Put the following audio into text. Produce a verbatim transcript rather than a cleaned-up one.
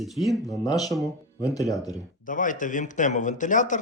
V на нашому вентиляторі. Давайте вімкнемо вентилятор.